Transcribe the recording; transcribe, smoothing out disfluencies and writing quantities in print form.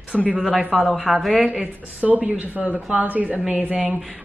Some people that I follow have it. It's so beautiful. The quality is amazing.